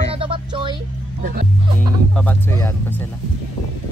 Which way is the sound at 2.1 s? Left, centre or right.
Centre.